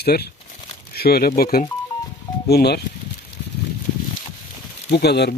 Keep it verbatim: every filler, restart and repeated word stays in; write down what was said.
Şöyle bakın. Bunlar bu kadar.